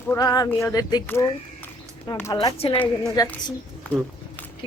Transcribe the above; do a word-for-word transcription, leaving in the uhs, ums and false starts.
পুরো আমি ওদের দেখবো, আমার ভালো লাগছে না, এই জন্য যাচ্ছি। হুম।